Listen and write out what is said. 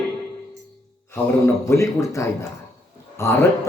ಅವರನ್ನು ಬಲಿ ಕೊಡ್ತಾ ಇದ್ದ. ಆ ರಕ್ತ.